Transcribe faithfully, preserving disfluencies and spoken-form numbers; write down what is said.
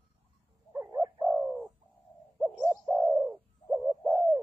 (no speech)